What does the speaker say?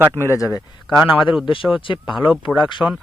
কাট মিলে যাবে। কারণ আমাদের উদ্দেশ্য হচ্ছে ভালো প্রোডাকশন।